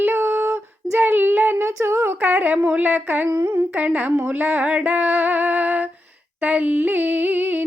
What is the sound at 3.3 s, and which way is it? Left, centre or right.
Female singing, right.